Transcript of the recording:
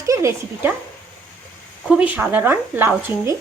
আজকের রেসিপিটা খুবই সাধারণ লাউ চিংড়ি।